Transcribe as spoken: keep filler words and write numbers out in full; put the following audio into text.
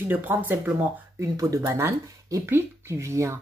De prendre simplement une peau de banane et puis tu viens.